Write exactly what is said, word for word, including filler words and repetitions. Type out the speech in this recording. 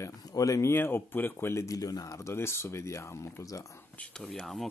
O le mie oppure quelle di Leonardo. Adesso vediamo cosa ci troviamo.